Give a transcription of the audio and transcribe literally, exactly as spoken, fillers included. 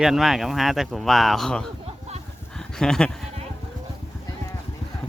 พื่อนมากกับหาแต่ผู้บ่าว